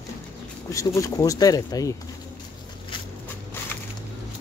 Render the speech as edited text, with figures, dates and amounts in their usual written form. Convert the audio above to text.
कुछ न कुछ खोजता ही रहता है ये।